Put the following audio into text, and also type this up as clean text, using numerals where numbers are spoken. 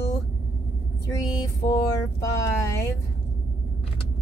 3, 4, 5.